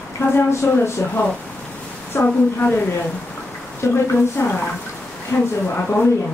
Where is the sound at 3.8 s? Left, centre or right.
Left.